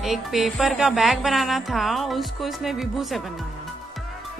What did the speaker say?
एक पेपर का बैग बनाना था, उसको इसने विभू से बनवाया।